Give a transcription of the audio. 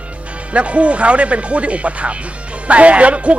และคู่เขาเนี่ยเป็นคู่ที่อุปถัมภ์แต่ คู่เดี๋ยวคู่